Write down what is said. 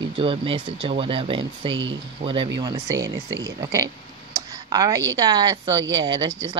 You do a message or whatever and say whatever you want to say and say it, okay? All right, you guys. So yeah, that's just